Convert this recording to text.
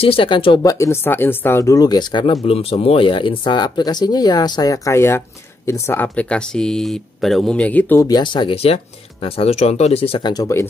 Sini saya akan coba install dulu guys, karena belum semua ya. Install aplikasinya ya saya kayak install aplikasi pada umumnya gitu, biasa guys ya. Nah, satu contoh di sini saya akan coba.